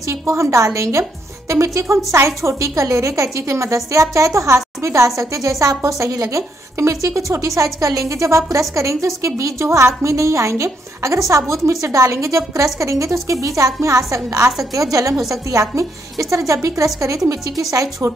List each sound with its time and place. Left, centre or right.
0.0 s a woman's voice: right